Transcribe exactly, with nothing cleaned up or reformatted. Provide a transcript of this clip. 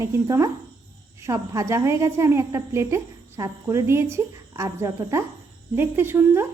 কিন্তু আমার সব ভাজা হয়ে গেছে, আমি একটা প্লেটে সার্ভ করে দিয়েছি। আর যতটা দেখতে সুন্দর।